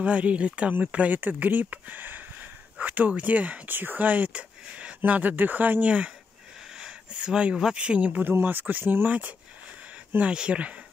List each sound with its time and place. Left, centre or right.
0.0 s speech: right
3.7 s speech: right
5.9 s speech: right
6.7 s a sound: centre
7.7 s speech: right
8.2 s speech: right
10.2 s speech: right